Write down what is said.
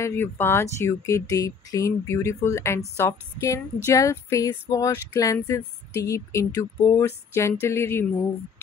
Riwaj UK Deep Clean Beautiful and Soft Skin Gel Face Wash cleanses deep into pores, gently remove